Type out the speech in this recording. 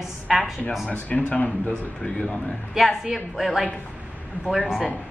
Actions. Yeah, my skin tone does look pretty good on there. Yeah, see, it like blurs it.